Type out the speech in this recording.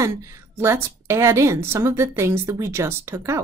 Let's add in some of the things that we just took out.